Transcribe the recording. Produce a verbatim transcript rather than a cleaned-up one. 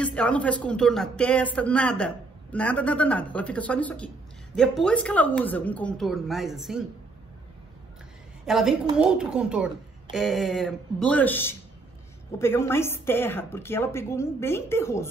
Ela não faz contorno na testa, nada. Nada, nada, nada. Ela fica só nisso aqui. Depois que ela usa um contorno mais assim, ela vem com outro contorno. É, blush. Vou pegar um mais terra, porque ela pegou um bem terroso.